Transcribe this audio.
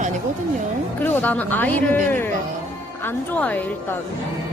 아니거든요. 그리고 나는 아이를 되니까. 안 좋아해, 일단.